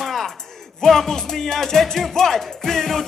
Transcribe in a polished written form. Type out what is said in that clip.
Vamos, minha gente, vai, filho.